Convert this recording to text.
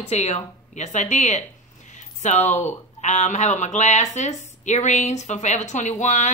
Tail. Yes, I did. So I have on my glasses, earrings from Forever 21.